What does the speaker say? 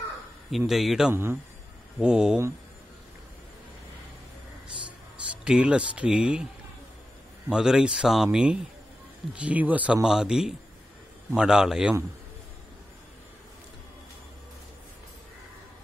இந்த இடம் ஓம் ஸ்ரீலஸ்ரீ மதுரைசாமி ஜீவசமாதி மடாலயம்.